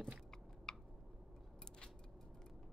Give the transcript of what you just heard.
(no speech)